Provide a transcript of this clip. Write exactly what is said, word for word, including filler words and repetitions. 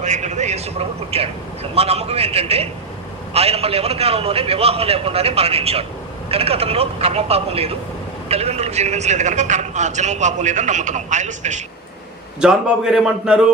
రహితుడిగా యేసు ప్రభు పుట్టాడు. మా నమ్మకం ఏంటంటే ఆయన మళ్ళీ యవన కాలంలోనే వివాహం లేకుండానే మరణించాడు కనుక అతనిలో కర్మ పాపం లేదు, తల్లిదండ్రులకు జన్మించలేదు కనుక కర్మ జన్మ పాపం లేదని నమ్ముతున్నాం. ఆయన స్పెషల్. జాన్ బాబు గారు ఏమంటున్నారు?